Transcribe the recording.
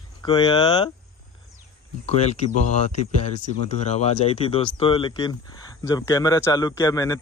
कोयल, कोयल की बहुत ही प्यारी सी मधुर आवाज आई थी दोस्तों, लेकिन जब कैमरा चालू किया मैंने।